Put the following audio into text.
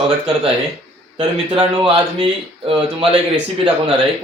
स्वागत करत आहे. तर मित्रांनो, आज मी तुम्हाला एक रेसिपी दाखवणार आहे.